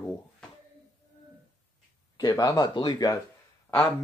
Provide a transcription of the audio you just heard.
Okay, but I'm about to leave, guys. I